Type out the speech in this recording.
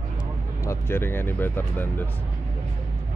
Not getting any better than this.